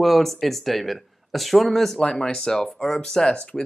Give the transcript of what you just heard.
Worlds, it's David. Astronomers like myself are obsessed with